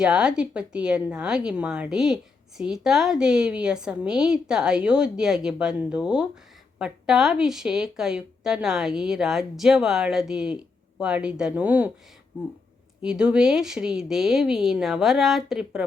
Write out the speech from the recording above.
ರಾಜ್ಯಾಧಿಪತಿಯನ್ನಾಗಿ ಮಾಡಿ ಸೀತಾದೇವಿಯ ಸಮೇತ ಅಯೋಧ್ಯೆಗೆ ಬಂದು ಪಟ್ಟಾಭಿಷೇಕಯುಕ್ತನಾಗಿ ರಾಜ್ಯವಾಳಿದನು. ಇದುವೇ ಶ್ರೀದೇವಿ ನವರಾತ್ರಿ.